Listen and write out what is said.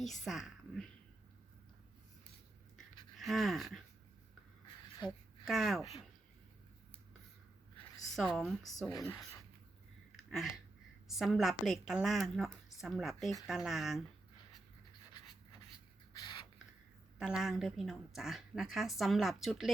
ที่ 3 5 6 9 2 0 อ่ะสำหรับเลขตารางเนาะสำหรับเลขตาราง ตารางเด้อพี่น้องจ๋านะคะสำหรับชุดเล